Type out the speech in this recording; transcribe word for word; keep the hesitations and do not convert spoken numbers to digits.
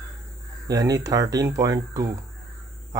यानी thirteen point two.